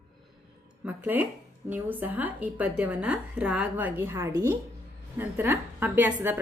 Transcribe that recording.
ಮಕ್ಕಳೇ, ನೀವು ಸಹ ಈ ಪದ್ಯವನ್ನು ರಾಗವಾಗಿ ಹಾಡಿ. ನಂತರ ಅಭ್ಯಾಸದ.